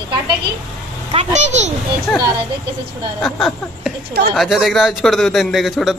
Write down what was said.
काटेगी? काटेगी। ये छुड़ा रहा है, देख कैसे छुड़ा रहा है, ये छुड़ा रहा है। अच्छा देख रहा है, छोड़ दो तन, देखो छोड़।